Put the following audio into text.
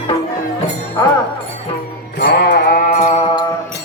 हा. हा.